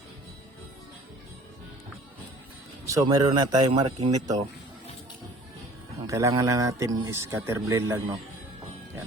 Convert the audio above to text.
So meron na tayong marking nito. Ang kailangan lang natin is cutter blade lang, no. Yan.